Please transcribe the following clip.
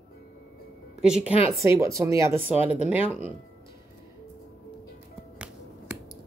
Because you can't see what's on the other side of the mountain.